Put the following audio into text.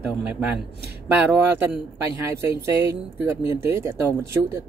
តង map បានបាទរាល់តិនបញ្ហាផ្សេងផ្សេងគឺអត់មានទេតាក់ទងវិទ្យុ។